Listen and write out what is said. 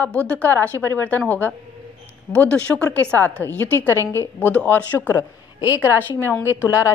बुध का राशि परिवर्तन होगा। बुध शुक्र के साथ युति करेंगे। बुध और शुक्र एक राशि में होंगे, तुला।